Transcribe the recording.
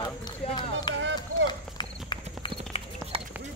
Pick him up at half court.